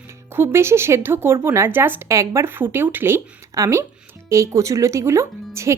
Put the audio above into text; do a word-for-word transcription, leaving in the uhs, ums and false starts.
খুব বেশি সেদ্ধ করব না, জাস্ট একবার ফুটে উঠলেই আমি এই কচুরলতিগুলো ছেঁকে।